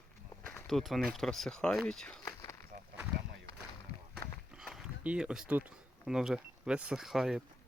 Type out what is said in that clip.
Тут вони просихають. І ось тут воно вже висихає.